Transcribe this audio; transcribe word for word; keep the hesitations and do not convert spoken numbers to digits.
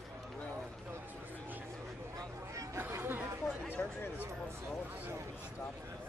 They interrogated this poor girl just so they could stop the.